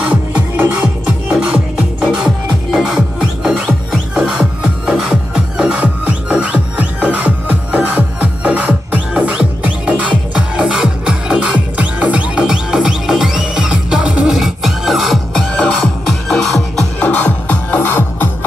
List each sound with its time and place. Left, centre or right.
0.7 s music: centre
17.0 s music: centre